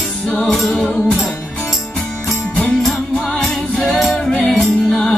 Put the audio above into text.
It's all over when I'm wiser and